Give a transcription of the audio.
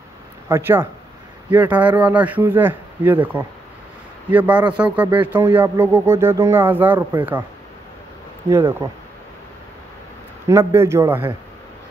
अच्छा, ये टायर वाला शूज़ है, ये देखो, ये 1200 का बेचता हूँ, ये आप लोगों को दे दूँगा 1000 रुपये का। ये देखो, 90 जोड़ा है।